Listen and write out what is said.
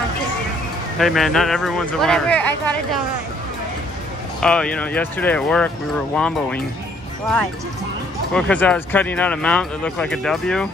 Hey man, not everyone's a winner. Whatever, I got a donut. Oh, you know, yesterday at work we were womboing. Why? Well, because I was cutting out a mount that looked like a W.